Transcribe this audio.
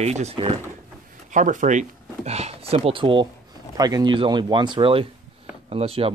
Gauges here. Harbor Freight, simple tool. Probably gonna use it only once really, unless you have.